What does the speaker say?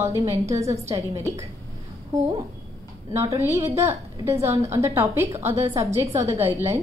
All the mentors of StudyMEDIC, who not only with the it is on the topic or the subjects or the guidelines.